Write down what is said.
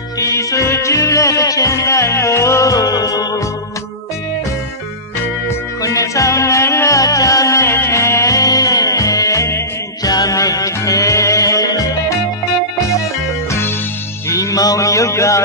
ဒီဆိုကျူတဲ့ချင်းကို ခုနှစ်ဆောင်ငါကြမဲ့ ကြမဲ့ ဒီမောင်ရုပ်က။